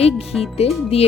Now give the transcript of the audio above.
এই ঘিতে দিয়ে।